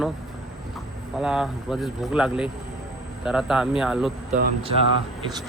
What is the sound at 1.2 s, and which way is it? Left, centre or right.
Speech, centre.